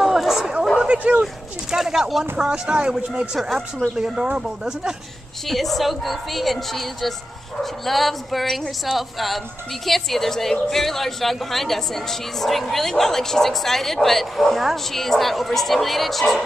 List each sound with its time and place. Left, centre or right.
0.0 s chatter: centre
0.9 s speech: right
1.7 s speech: centre
2.3 s speech: centre
3.3 s a woman's voice: centre
3.9 s speech: centre
5.5 s a woman's voice: centre